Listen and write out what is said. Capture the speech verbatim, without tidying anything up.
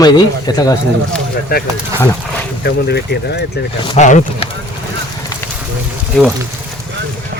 ఇది ఎట్లా కాసింది? అన్న. ఇంతకుముందు పెట్టిర్రా, ఎట్లా పెట్టారు? ఆ, అవుతుంది. ఇగో.